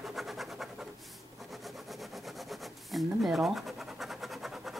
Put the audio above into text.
In the middle.